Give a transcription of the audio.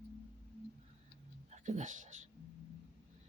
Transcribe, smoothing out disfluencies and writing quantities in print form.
Arkadaşlar.